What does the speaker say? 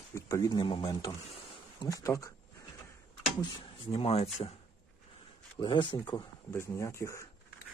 Відповідним моментом. Ось так. Ось знімається легесенько, без ніяких.